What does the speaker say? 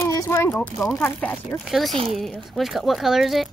This one going kind of fast here. Show the seals. What color is it?